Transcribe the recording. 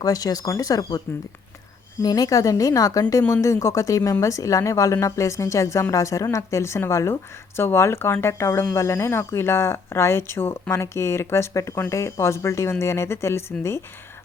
Request చేసుకోండి, సరిపోతుంది. నేనే కాదండి, నాకంటే ముందు ఇంకొక 3 మెంబర్స్ ఇలానే వాళ్ళున్న ప్లేస్ నుంచి ఎగ్జామ్ రాశారు, నాకు తెలిసిన వాళ్ళు. సో వాళ్ళు కాంటాక్ట్ అవ్వడం వల్లనే నాకు ఇలా రాయొచ్చు, మనకి రిక్వెస్ట్ పెట్టుకుంటే పాసిబిలిటీ ఉంది అనేది తెలిసింది.